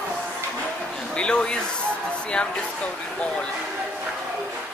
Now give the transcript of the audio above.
Below is the Siam Discovery Mall.